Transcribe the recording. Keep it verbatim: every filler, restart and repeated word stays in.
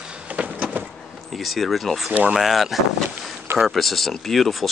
You can see the original floor mat. Carpet's just in beautiful